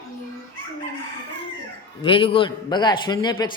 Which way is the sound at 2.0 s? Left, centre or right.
Centre.